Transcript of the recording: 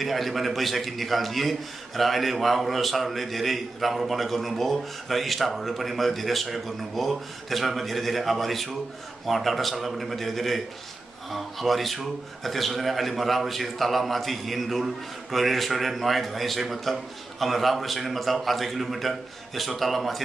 अहिले मैले बैशाखी निकालिदिएँ र अहिले उहाँहरू सरहरूले धेरै राम्रो मलाई गर्नुभयो र स्टाफहरूले पनि मलाई धेरै सहयोग गर्नुभयो। त्यसमा म धेरै धेरै आभारी छु। उहाँ डाक्टर सरलाई पनि म धेरै धेरै आभारी छु। र त्यसमा चाहिँ अहिले म राम्रोसित तलमाथि हिँडडुल, टोइलेट सोइलेट नुहाइ धुवाइ चाहिँ मतलब अब राम्रोसँग मतलब आधा किलोमिटर यसो तलमाथि।